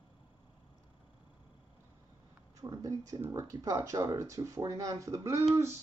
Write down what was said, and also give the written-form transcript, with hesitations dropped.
Jordan Binnington, rookie patch auto to 249 for the Blues.